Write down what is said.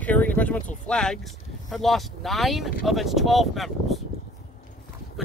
Carrying the regimental flags, had lost 9 of its 12 members. The